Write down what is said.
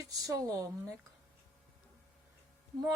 Підшоломник.